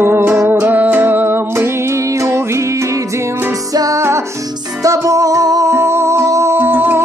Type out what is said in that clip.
Мы увидимся с тобой.